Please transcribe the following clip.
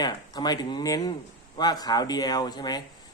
ทำไมถึงเน้นว่าขาว DL ใช่ไหม